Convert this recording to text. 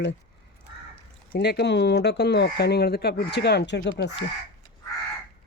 ഇതിന്റെയൊക്കെ മൂടൊക്കെ നോക്കാൻ നിങ്ങളിത് പിടിച്ച് കാണിച്ചു കൊടുക്കുക പ്രശ്നം.